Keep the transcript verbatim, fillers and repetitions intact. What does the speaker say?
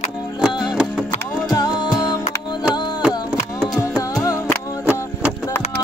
मौला मौला मौला मौला।